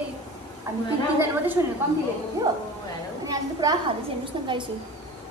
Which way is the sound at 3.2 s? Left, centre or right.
Centre.